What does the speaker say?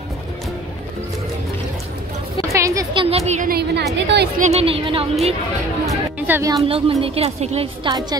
Friends इसके अंदर video नहीं बनाते तो इसलिए मैं नहीं बनाऊंगी। फ्रेंड्स अभी हम लोग मंदिर के रास्ते के लिए स्टार्ट चल।